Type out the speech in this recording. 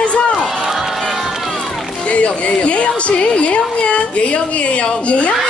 예영, 예영. 예영 씨, 예영 양. 예영이에요. 예영이.